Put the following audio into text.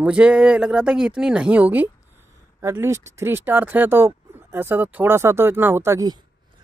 मुझे लग रहा था कि इतनी नहीं होगी, at least 3 star थे तो ऐसा तो थोड़ा सा तो इतना होता कि।